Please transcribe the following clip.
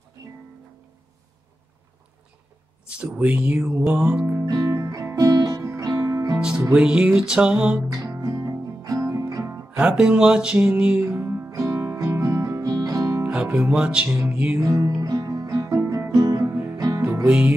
It's the way you walk, it's the way you talk. I've been watching you, I've been watching you. The way you